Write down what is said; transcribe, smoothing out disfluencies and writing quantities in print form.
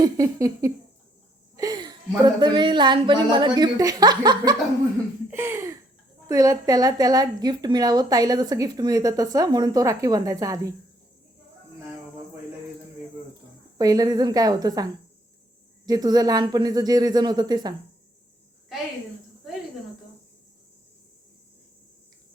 प्रथमेश लहानपणी मला गिफ्ट भेटा म्हणून. तुला त्याला त्याला गिफ्ट मिळावं, ताईला जसं गिफ्ट मिळतं तसं, म्हणून तो राखी बांधायचा आधी. नाही बाबा, पहिलं रिझन वेगळं होतं. पहिलं रिझन काय होतं सांग. जे तुझं लहानपणीचं जे रिझन होतं ते सांग. काय रिझन होतं? काय रिझन होतं?